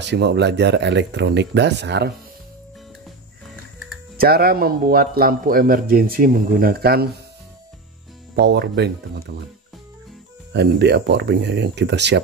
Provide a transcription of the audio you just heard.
Masih mau belajar elektronik dasar. Cara membuat lampu emergensi menggunakan power bank, teman-teman. Ini dia power banknya yang kita siapkan.